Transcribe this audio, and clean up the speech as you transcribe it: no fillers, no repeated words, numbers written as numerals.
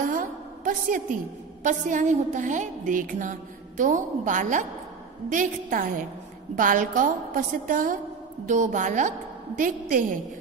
पश्यति, पश्य यानी होता है देखना, तो बालक देखता है। बालकौ पश्यतः, दो बालक देखते हैं।